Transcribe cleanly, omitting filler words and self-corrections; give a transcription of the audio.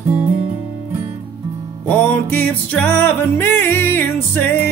One keeps driving me insane.